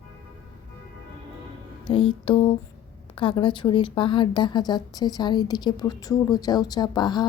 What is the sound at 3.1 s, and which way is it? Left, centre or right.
A woman's voice, left.